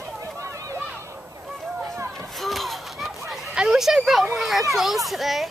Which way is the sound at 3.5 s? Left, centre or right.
Centre.